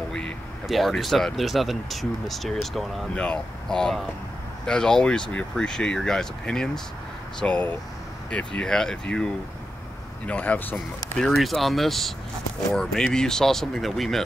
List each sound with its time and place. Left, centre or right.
0.7 s speech: centre; by 10.8 s left
11.1 s speech: centre